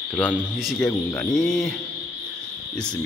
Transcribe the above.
그런 휴식의 공간이 있습니다.